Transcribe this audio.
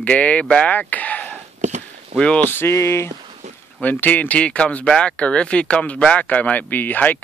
Gay back. We will see when TNT comes back, or if he comes back, I might be hiking.